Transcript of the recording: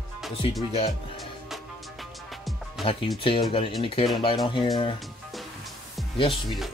Let's see what we got. How can you tell? We got an indicator light on here. Yes, we do.